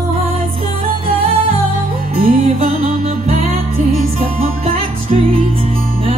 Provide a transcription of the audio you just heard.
It's gotta go. Even on the bad days, got my back straight.